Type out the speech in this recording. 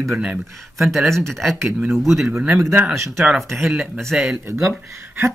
البرنامج. فانت لازم تتأكد من وجود البرنامج ده علشان تعرف تحل مسائل الجبر. حتى.